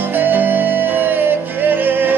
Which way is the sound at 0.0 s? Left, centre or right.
Right.